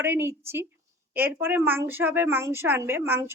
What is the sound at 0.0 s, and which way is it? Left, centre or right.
A woman's voice, centre.